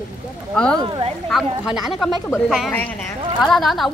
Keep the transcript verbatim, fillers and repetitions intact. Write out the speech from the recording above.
Ừ, không, hồi nãy nó có mấy cái bực than. Đó đó đó đâu.